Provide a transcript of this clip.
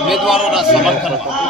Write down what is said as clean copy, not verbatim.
ઉમેદવારોના સમર્થનમાં.